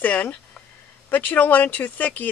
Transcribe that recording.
Thin, but you don't want it too thick.